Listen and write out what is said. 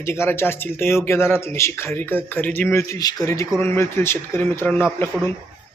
खरेदी करायच्या असतील तर योग्य दरात म्हशी खरेदी करून मिळतील शेतकरी मित्रांनो आपल्याकडून.